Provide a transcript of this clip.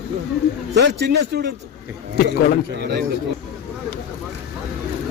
Sir, சின்ன students. குழந்தை.